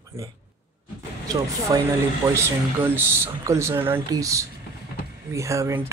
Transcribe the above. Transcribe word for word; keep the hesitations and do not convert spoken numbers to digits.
ಬನ್ನಿ. So finally, boys and girls, uncles and aunties, we have.